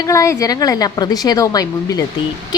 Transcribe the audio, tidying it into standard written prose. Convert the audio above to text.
ജനങ്ങളെല്ലാം പ്രതിഷേധവുമായി മുമ്പിലെത്തി.